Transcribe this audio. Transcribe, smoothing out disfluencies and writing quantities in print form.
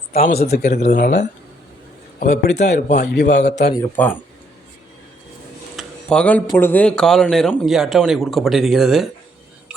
தாமசத்துக்கு இருக்கிறதுனால அவன் இப்படித்தான் இருப்பான், இழிவாகத்தான் இருப்பான். பகல் பொழுது கால நேரம் இங்கே அட்டவணை கொடுக்கப்பட்டிருக்கிறது.